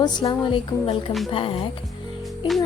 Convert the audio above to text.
അസ്സലാമു അലൈക്കും, welcome back. ഇന്ന്.